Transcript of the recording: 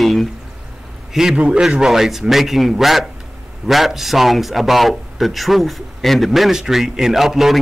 Hebrew Israelites making rap songs about the truth and the ministry and uploading.